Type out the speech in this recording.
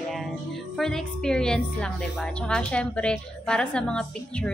Ayan. For the experience lang, diba? Tsaka syempre, para sa mga pictures.